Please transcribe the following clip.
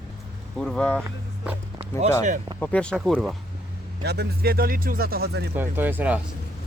Kurwa. No i tak. Osiem. Po pierwsze kurwa. Ja bym z dwie doliczył za to chodzenie po To jest raz.